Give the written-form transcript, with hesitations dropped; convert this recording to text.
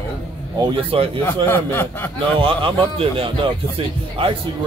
Oh, yes, I am, man. No, I'm up there now. No, because see, I actually grew